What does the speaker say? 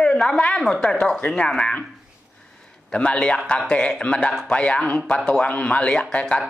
Nama mutai tu kini amang. Temalik kaki meda kepayang patung malik ke.